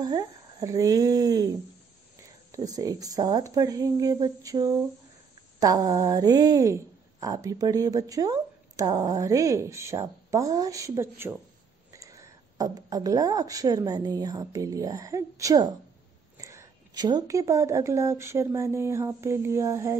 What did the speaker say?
है रे। तो इसे एक साथ पढ़ेंगे बच्चों, तारे। आप भी पढ़िए बच्चों, तारे। शाबाश बच्चों। अब अगला अक्षर मैंने यहाँ पे लिया है ज। ज के बाद अगला अक्षर मैंने यहाँ पे लिया है।